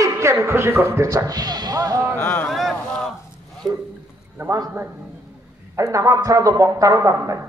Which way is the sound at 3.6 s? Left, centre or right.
Right.